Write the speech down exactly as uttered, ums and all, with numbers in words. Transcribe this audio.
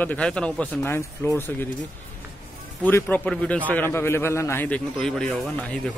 दिखाया था ना ऊपर से नाइन्थ फ्लोर से गिरी थी। पूरी प्रॉपर वीडियो इंस्टाग्राम पे अवेलेबल है, ना ही देखना तो ही बढ़िया होगा, ना ही देखो।